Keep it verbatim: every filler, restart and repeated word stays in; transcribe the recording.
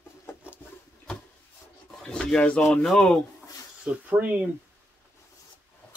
As you guys all know, Supreme.